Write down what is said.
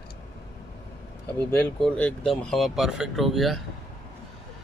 अभी बिल्कुल एकदम हवा परफेक्ट हो गया।